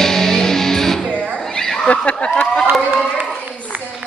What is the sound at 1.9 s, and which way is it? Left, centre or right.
Speech, left.